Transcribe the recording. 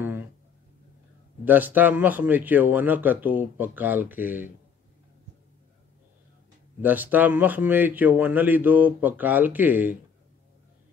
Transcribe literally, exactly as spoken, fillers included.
دستا مخ مې چې ونه کتو په کال کې، دستا مخ مې چې ونه لیدو په کال کې.